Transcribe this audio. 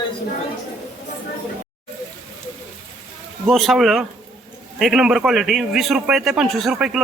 गोसावळं एक number quality, 20 रुपये ते 25 रुपये किलो.